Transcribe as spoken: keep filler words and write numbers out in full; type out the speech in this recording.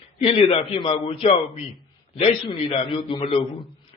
ကိလေသာဖြစ်မှာကိုကြောက်ပြီးလက်ရှုနေတာမျိုးသူမလုပ်ဘူး။